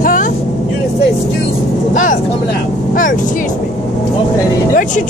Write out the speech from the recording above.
Huh? You didn't say excuse me because I was coming out. Oh, excuse me. Okay then. What you